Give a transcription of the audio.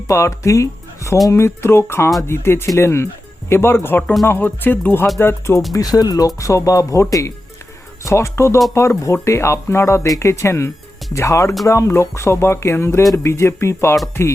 প্রার্থী সৌমিত্র খাঁ জিতেছিলেন। এবার ঘটনা হচ্ছে 2024-এর লোকসভা ভোটে ষষ্ঠ দফার ভোটে আপনারা দেখেছেন ঝাড়গ্রাম লোকসভা কেন্দ্রের বিজেপি প্রার্থী।